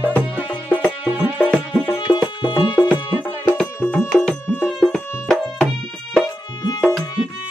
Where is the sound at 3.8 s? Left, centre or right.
Centre.